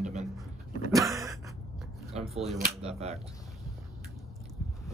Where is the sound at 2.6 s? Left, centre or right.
Right.